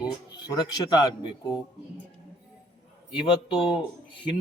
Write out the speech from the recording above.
ಸುರಕ್ಷಿತ ಆಗಬೇಕು. ಇವತ್ತು.